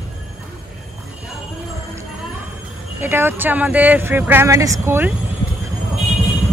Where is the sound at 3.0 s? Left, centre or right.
Centre.